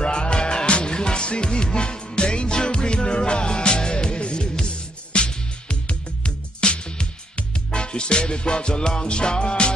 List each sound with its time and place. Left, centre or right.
0.0 s music: left